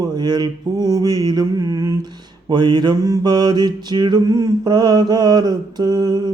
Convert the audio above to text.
വയൽ പൂവിലും വൈരം പതിച്ചിടും പ്രാകാരത്ത്.